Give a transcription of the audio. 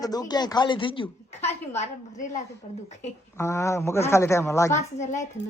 તો દુખ્યા ખાલી થઈ ગયું. ખાલી મારા ભરેલા છે પણ દુખે. હા, મગજ ખાલી થાય એમાં લાગે. 5000 લાય.